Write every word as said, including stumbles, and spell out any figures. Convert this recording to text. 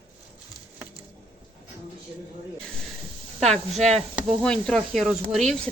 Так, вже вогонь трохи розгорівся.